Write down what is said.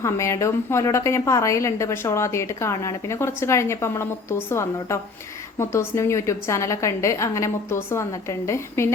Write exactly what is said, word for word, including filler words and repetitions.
അമ്മയോടും ഓലോടൊക്കെ ഞാൻ പറയലുണ്ട്, പക്ഷെ ഓൾ ആദ്യമായിട്ട് കാണുകയാണ്. പിന്നെ കുറച്ച് കഴിഞ്ഞപ്പോൾ നമ്മളെ മുത്തൂസ് വന്നു കേട്ടോ. മുത്തൂസിനും യൂട്യൂബ് ചാനലൊക്കെ ഉണ്ട്. അങ്ങനെ മുത്തൂസ് വന്നിട്ടുണ്ട്. പിന്നെ.